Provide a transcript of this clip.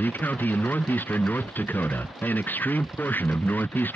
County in northeastern North Dakota, an extreme portion of northeastern